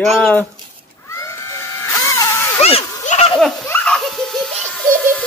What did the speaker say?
Ya.